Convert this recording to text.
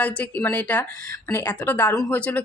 লাগছে, মানে এটা মানে এতটা দারুণ হয়েছিল।